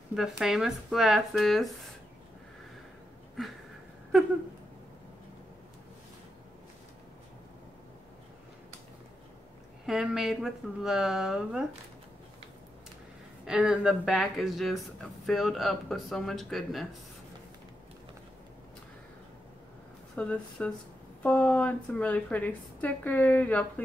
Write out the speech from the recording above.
The famous glasses. Handmade with love. And then the back is just filled up with so much goodness. So this is fall and some really pretty stickers. Y'all please.